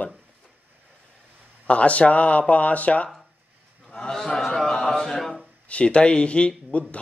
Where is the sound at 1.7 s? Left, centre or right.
Left.